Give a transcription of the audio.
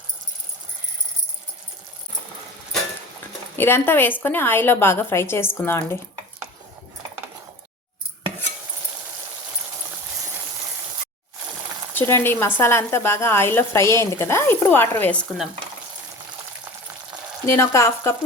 ఇదంతా వేసుకొని ఆయిల్లో బాగా ఫ్రై చేసుకుందాం అండి. చూడండి, ఈ మసాలా అంతా బాగా ఆయిల్లో ఫ్రై అయింది కదా. ఇప్పుడు వాటర్ వేసుకుందాం. నేను ఒక హాఫ్ కప్.